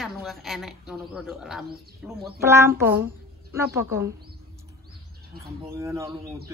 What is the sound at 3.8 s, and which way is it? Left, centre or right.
Speech, centre.